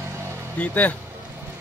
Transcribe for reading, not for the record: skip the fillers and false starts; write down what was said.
Tih te.